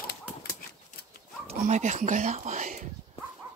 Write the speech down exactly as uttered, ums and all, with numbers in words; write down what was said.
Or maybe I can go that way.